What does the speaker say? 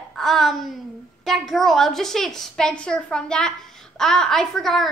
That girl, I'll just say it's Spencer from that. I forgot her